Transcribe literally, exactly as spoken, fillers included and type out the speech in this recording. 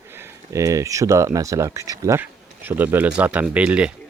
E, şu da mesela küçükler. Şu da böyle zaten belli.